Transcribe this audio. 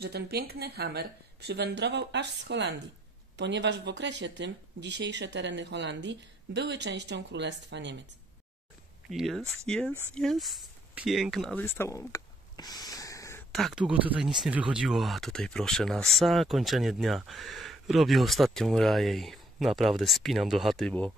Że ten piękny hamer przywędrował aż z Holandii, ponieważ w okresie tym dzisiejsze tereny Holandii były częścią Królestwa Niemiec. Jest, jest, jest. Piękna to jest ta łąka. Tak długo tutaj nic nie wychodziło, a tutaj proszę, na zakończenie dnia robię ostatnią raję i naprawdę spinam do chaty, bo